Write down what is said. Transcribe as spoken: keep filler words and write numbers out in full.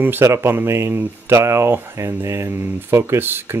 Set up on the main dial, and then focus.